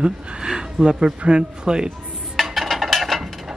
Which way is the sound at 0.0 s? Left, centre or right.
Right.